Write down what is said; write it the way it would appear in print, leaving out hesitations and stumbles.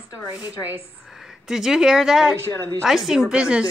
Story. Hey, Trace. Did you hear that? Hey, Shannon, I seen business.